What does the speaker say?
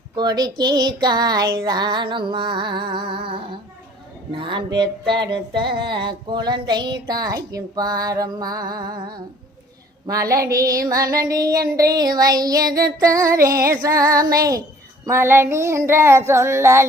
கொடிக்கு காய்தானம்மா, நான் பெத்தெடுத்த குழந்தை தாய்க்கும் பாரம்மா. மலடி மலடி என்று வையகத்தாரே சாமை, மலடி என்ற சொல்ல.